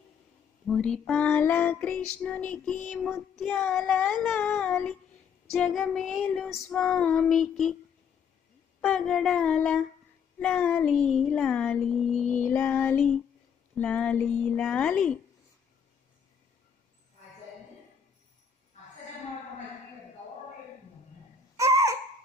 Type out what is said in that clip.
మురిపాల కృష్ణునికి ముత్యాల లాలి, జగమేలు స్వామికి పగడాల లాలి లాలి లాలి లాలి లాలి.